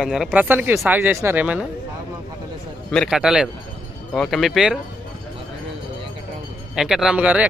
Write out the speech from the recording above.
ప్రస్తుతానికి సాగు చేసినారు ఏమైనా? మీరు కట్టలేదు. ఓకే, మీ పేరు? వెంకటరామ గారు.